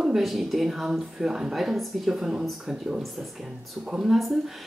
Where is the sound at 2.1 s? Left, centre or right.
Centre.